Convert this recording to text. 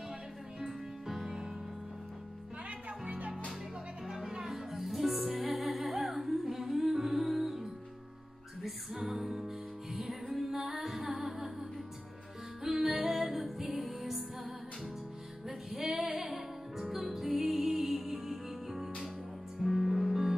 Para este humilde público que te está mirando. Listen to the song here in my heart, a melody you start but can't complete.